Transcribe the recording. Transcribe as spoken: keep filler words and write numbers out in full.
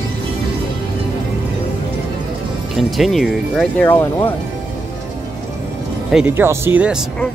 Continued right there, all in one. Hey, did y'all see this?